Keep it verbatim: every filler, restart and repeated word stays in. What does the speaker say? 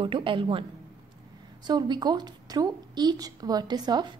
Go to L one. So we go through each vertex of